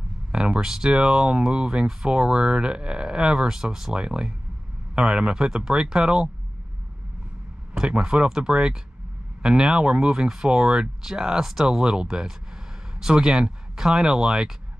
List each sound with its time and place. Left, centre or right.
0.3 s speech: centre
7.7 s speech: centre